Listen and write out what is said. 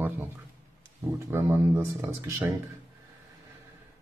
Ordnung. Gut, wenn man das als Geschenk